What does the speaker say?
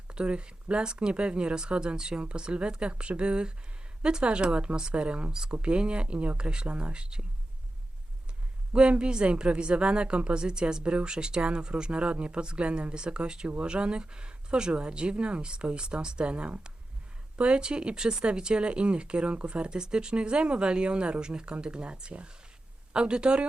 Których blask niepewnie rozchodząc się po sylwetkach przybyłych, wytwarzał atmosferę skupienia i nieokreśloności. W głębi zaimprowizowana kompozycja z brył sześcianów różnorodnie pod względem wysokości ułożonych tworzyła dziwną i swoistą scenę. Poeci i przedstawiciele innych kierunków artystycznych zajmowali ją na różnych kondygnacjach. Audytorium.